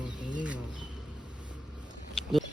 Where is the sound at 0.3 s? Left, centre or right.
Centre.